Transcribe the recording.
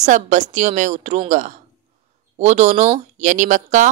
सब बस्तियों में उतरूंगा। वो दोनों यानी मक्का।